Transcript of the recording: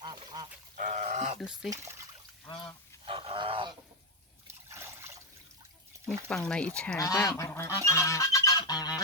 ดูสิ มีฝั่งไหนอิจฉาบ้าง